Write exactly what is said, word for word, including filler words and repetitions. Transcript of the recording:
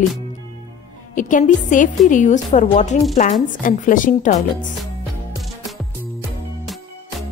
It can be safely reused for watering plants and flushing toilets.